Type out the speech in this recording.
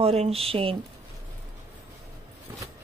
Orange shade.